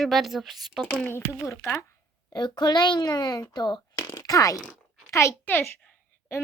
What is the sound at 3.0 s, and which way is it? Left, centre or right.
Speech, left.